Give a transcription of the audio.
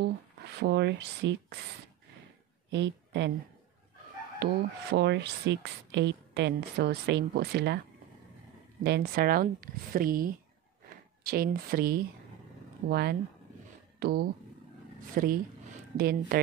4, 6, 8, 10. 2, 4, 6, 8, 10. So, same po sila. Then, sa round 3, chain 3, 1, 2, 3, then third.